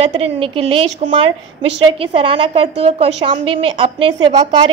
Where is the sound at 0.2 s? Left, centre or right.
Right.